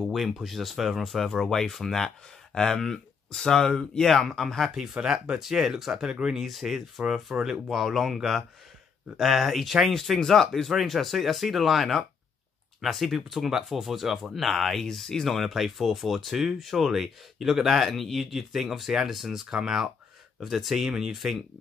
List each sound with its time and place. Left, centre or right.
0.0 s speech: centre
4.7 s speech: centre
5.4 s speech: centre
6.3 s speech: centre
15.3 s speech: centre